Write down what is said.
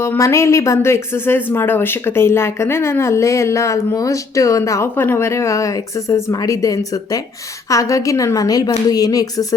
ಮನೆಯಲ್ಲಿ ಬಂದು ಎಕ್ಸಸೈಸ್ ಮಾಡೋ ಅವಶ್ಯಕತೆ ಇಲ್ಲ, ಯಾಕಂದರೆ ನಾನು ಅಲ್ಲೇ ಎಲ್ಲ ಆಲ್ಮೋಸ್ಟ್ ಒಂದು ಹಾಫ್ ಆನ್ ಅವರೇ ಎಕ್ಸಸೈಸ್ ಮಾಡಿದ್ದೆ ಅನಿಸುತ್ತೆ. ಹಾಗಾಗಿ ನಾನು ಮನೇಲಿ ಬಂದು ಏನೂ ಎಕ್ಸಸೈಸ್.